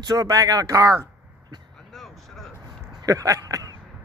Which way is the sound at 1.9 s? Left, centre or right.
Centre.